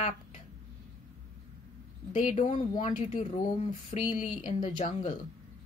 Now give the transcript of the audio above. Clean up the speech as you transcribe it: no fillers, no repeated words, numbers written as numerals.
They don't want you to roam freely in the jungle.